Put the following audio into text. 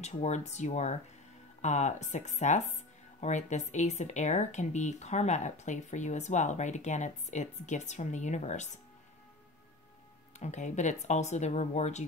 Towards your success. All right, this Ace of Air can be karma at play for you as well, right? Again, it's gifts from the universe. Okay, but it's also the reward you